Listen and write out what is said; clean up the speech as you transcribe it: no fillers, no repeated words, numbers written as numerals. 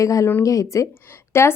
घालून घ्यायचे. त्या.